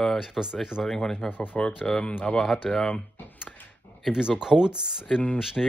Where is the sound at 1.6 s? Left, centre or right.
Left.